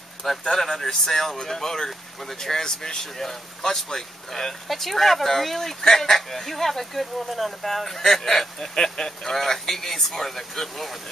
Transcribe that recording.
I've done it under sail with the motor, with the transmission, clutch plate. But you have a really good, you have a good woman on the bow. He needs more than a good woman.